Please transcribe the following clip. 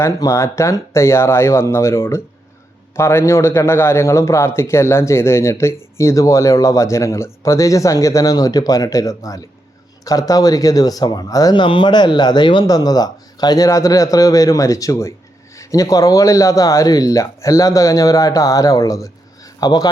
മാറ്റാൻ തയ്യാറായി വന്നവരോട് പറഞ്ഞു കൊടുക്കേണ്ട കാര്യങ്ങളും പ്രാർത്ഥിക്കുക എല്ലാം ചെയ്തു കഴിഞ്ഞിട്ട് ഇതുപോലെയുള്ള വചനങ്ങൾ, പ്രത്യേകിച്ച് സങ്കീർത്തനം 118:24, കർത്താവ് ഒരുക്കിയ ദിവസമാണ്. അതായത് നമ്മുടെ അല്ല, ദൈവം തന്നതാ. കഴിഞ്ഞ രാത്രി എത്രയോ പേര് മരിച്ചുപോയി. ഇനി കുറവുകളില്ലാത്ത ആരുമില്ല, എല്ലാം തികഞ്ഞവരായിട്ട് ആരാ ഉള്ളത്? അപ്പോൾ.